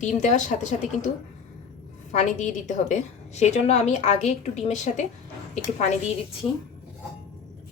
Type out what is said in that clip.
ডিম দেওয়ার সাথে সাথে কিন্তু পানি দিয়ে দিতে হবে, সেই জন্য আমি আগে একটু ডিমের সাথে একটু পানি দিয়ে দিচ্ছি।